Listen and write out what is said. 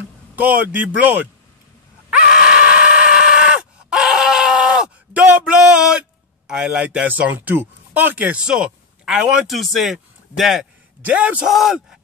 Called The Blood. Ah! Ah! The Blood. I like that song too. Okay, so I want to say that James Hall.